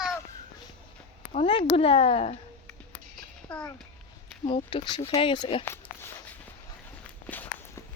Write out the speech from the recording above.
অনেকগুলা। মুখ টুক শুকায় গেছে গা।